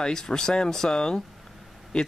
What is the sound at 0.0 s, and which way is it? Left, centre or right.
Speech, centre.